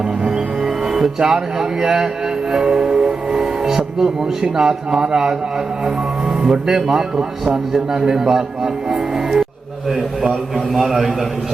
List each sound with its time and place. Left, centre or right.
0.3 s music: centre
1.2 s a man's voice: centre
3.0 s train: centre
4.5 s a man's voice: centre
6.4 s a man's voice: centre
10.8 s a man's voice: centre